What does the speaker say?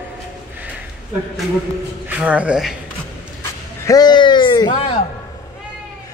Where are they? Hey! Smile.